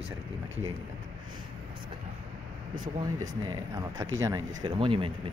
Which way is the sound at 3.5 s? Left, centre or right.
Centre.